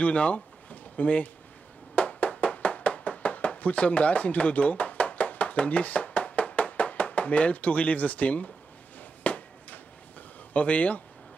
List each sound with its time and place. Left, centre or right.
0.0 s speech: left
2.0 s a sound: left
10.5 s speech: left